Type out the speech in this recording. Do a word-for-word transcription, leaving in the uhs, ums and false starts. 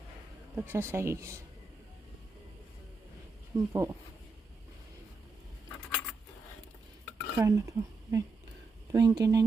Pagsa size. Sampu. Kano to? twenty-nine.